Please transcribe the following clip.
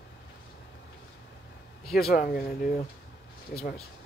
Here's what I'm gonna do. Here's my.